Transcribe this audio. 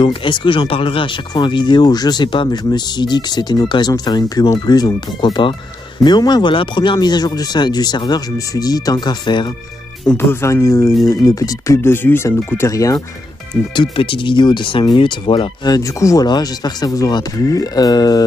Donc est-ce que j'en parlerai à chaque fois en vidéo? Je sais pas, mais je me suis dit que c'était une occasion de faire une pub en plus, donc pourquoi pas. Mais au moins voilà, première mise à jour du serveur, je me suis dit tant qu'à faire, on peut faire une petite pub dessus, ça ne nous coûte rien. Une toute petite vidéo de 5 minutes, voilà. Du coup voilà, j'espère que ça vous aura plu.